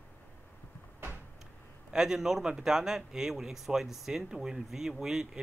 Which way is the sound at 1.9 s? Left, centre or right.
Centre.